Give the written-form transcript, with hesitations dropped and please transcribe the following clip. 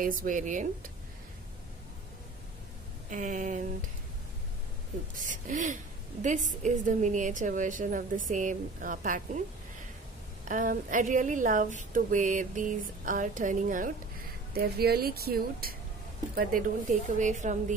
Variant. And oops, this is the miniature version of the same pattern. I really love the way these are turning out. They're really cute, but they don't take away from the